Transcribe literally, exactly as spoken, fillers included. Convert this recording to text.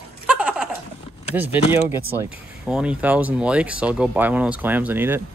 If this video gets like twenty thousand likes, I'll go buy one of those clams and eat it.